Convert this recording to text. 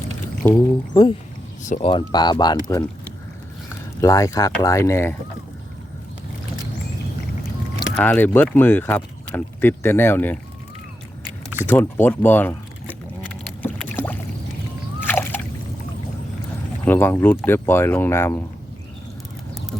โอ้ยสะออนปลาบานเพิ่น หลายคักหลายแน่ หาเลยเบิดมือครับคันติดแต่แนวนี่ สิทนปลดบ่ ระวังหลุดเดี๋ยวปล่อยลงน้ำ